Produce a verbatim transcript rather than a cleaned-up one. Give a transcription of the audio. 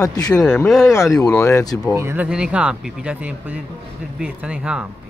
Quanti ce n'è? Me ne regali uno, eh, si può. Quindi andate nei campi, pigliate un po' di erbetta nei campi.